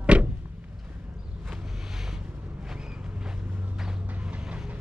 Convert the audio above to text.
(no speech)